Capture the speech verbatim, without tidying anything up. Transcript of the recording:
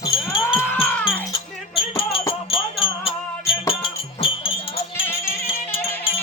ஏய், நீ பிடிவாதம் போக வேண்டாம்.